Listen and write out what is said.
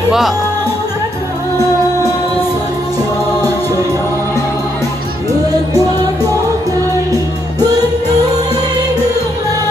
Vợ.